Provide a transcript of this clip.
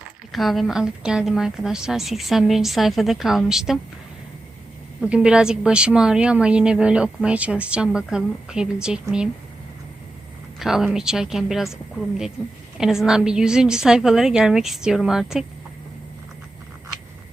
Kahvemi alıp geldim arkadaşlar. 81. sayfada kalmıştım. Bugün birazcık başım ağrıyor ama yine böyle okumaya çalışacağım. Bakalım okuyabilecek miyim? Kahvemi içerken biraz okurum dedim. En azından bir 100. sayfalara gelmek istiyorum artık.